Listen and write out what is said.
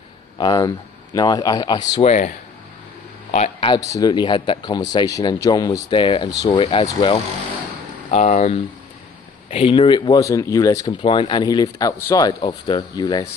Now, I swear, I absolutely had that conversation, and John was there and saw it as well. He knew it wasn't ULEZ compliant, and he lived outside of the ULEZ.